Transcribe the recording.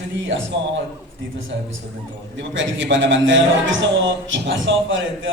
Actually, aswang ako dito sa episode na to. Di ba pwedeng iba naman ngayon? Pero gusto ko, aswang pa rin. Pero